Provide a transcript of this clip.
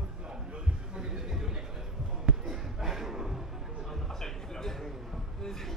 あんなはしゃいで。